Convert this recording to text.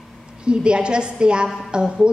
They have a whole